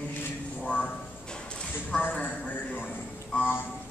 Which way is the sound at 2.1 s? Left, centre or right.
Left.